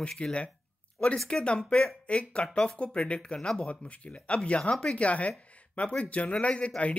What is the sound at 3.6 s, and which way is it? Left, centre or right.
Speech, left.